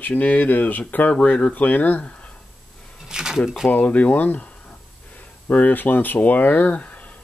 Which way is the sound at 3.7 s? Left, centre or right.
Left.